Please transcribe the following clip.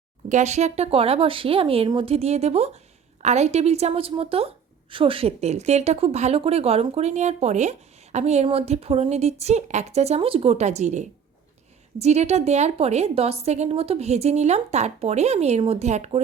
গ্যাসে একটা কড়া বসিয়ে আমি এর মধ্যে দিয়ে দেব 2.5 টেবিল চামচ মতো সর্ষের তেল। তেলটা খুব ভালো করে গরম করে নেওয়ার পরে আমি এর মধ্যে ফোড়নে দিচ্ছি 1 চা চামচ গোটা জিরে। জিরেটা দেওয়ার পরে 10 সেকেন্ড মতো ভেজে নিলাম। তারপরে আমি এর মধ্যে অ্যাড করে